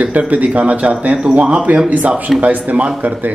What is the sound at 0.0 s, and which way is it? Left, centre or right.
Speech, right.